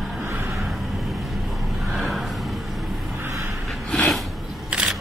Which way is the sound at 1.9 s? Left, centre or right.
Centre.